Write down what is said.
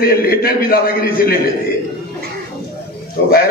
Letter भी दादागिरी से ले लेते हैं। तो।